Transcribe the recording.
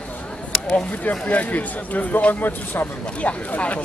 Auch mit der Birgit. Dürfen wir auch mal zusammen machen. Ja.